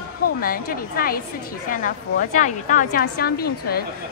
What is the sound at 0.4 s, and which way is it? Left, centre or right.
A woman's voice, left.